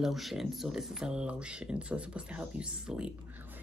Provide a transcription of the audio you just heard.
Lotion. So this is a lotion. So it's supposed to help you sleep.